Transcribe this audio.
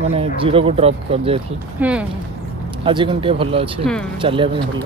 ମାନେ ଜିରୋକୁ ଡ୍ରପ୍ କରିଯାଇଥିଲା। ଆଜି କିନ୍ତୁ ଟିକେ ଭଲ ଅଛି, ଚାଲିବା ପାଇଁ ଭଲ।